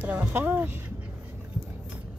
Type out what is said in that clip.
Trabajar.